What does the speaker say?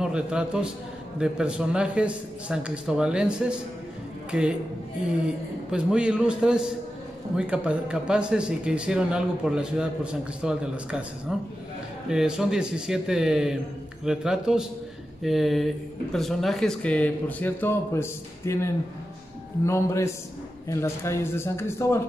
Retratos de personajes sancristobalenses que, y, pues muy ilustres, muy capaces y que hicieron algo por la ciudad, por San Cristóbal de las Casas, ¿no? Son 17 retratos, personajes que, por cierto, pues tienen nombres en las calles de San Cristóbal.